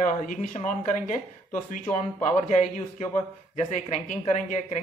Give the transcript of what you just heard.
Ignition on करेंगे तो switch on power जाएगी उसके ऊपर। जैसे क्रैंकिंग करेंगे,